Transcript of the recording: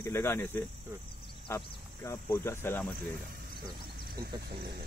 लगाने से आपका पौधा सलामत रहेगा। इन्फेक्शन नहीं।